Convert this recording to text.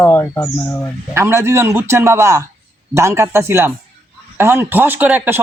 আমরা দুজন বুঝছেন বাবা, ধান কাটতাছিলাম, এখন ঠস করে একটা।